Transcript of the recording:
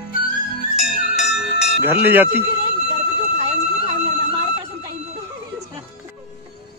घर ले जाती। घर पे क्यों खाए, हम क्यों खाए घर में, हमारे पास हम कहीं।